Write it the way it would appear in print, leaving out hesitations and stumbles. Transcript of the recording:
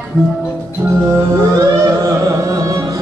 เธอ